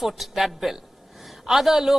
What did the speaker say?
Foot that bill. Other local